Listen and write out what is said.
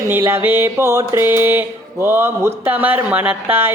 நிலவே போற்றி. ஓம் உத்தமர் மனத்தாய்.